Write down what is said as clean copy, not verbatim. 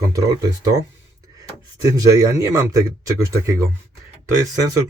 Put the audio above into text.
Control, to jest to. Z tym, że ja nie mam czegoś takiego. To jest sensor,